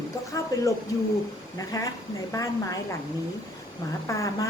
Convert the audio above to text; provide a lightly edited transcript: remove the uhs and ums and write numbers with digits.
ก็เข้าไปหลบอยู่นะคะ ในบ้านไม้หลังนี้ หมาป่ามา